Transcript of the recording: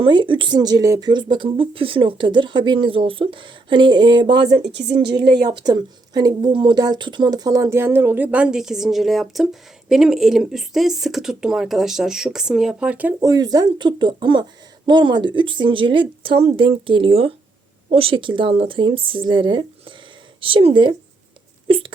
3 zincirle yapıyoruz. Bakın bu püf noktadır. Haberiniz olsun. Hani bazen 2 zincirle yaptım, hani bu model tutmadı falan diyenler oluyor. Ben de 2 zincirle yaptım. Benim elim üstte sıkı tuttum arkadaşlar. Şu kısmı yaparken o yüzden tuttu. Ama normalde 3 zincirle tam denk geliyor. O şekilde anlatayım sizlere. Şimdi üst